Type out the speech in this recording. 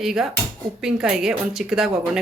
ಈಗ ಉಪ್ಪಿನಕಾಯಿಗೆ ಒಂದು ಚಿಕ್ಕದಾಗಿ ಒಗ್ಗರಣೆ.